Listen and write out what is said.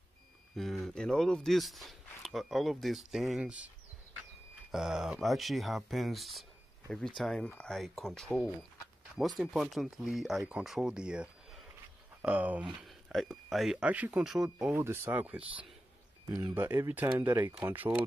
And all of these things actually happens every time I control. Most importantly, I control the I actually control all the circuits, but every time that I control